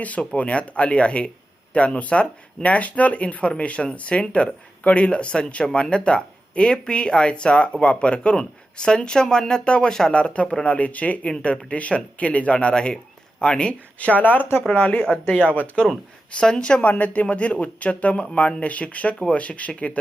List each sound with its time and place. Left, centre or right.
0.0 s speech: left